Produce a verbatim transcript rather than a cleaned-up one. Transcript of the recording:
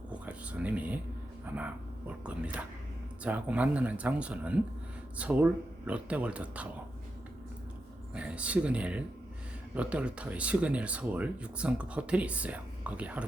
국가주소님이 아마 올 겁니다. 저하고 만나는 장소는 서울 롯데월드타워, 네, 시그니엘 롯데월드타워의 시그니엘 서울 육 성급 호텔이 있어요. 거기 하루.